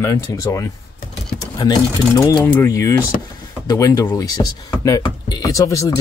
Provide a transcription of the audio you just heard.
Mountings on, and then you can no longer use the window releases. Now, it's obviously